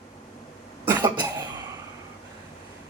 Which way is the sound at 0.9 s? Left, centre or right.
Centre.